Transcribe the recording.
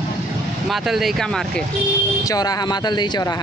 मातलदेई का मार्केट चौराहा, मातलदेई चौराहा।